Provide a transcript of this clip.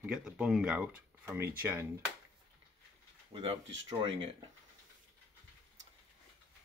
Get the bung out from each end without destroying it.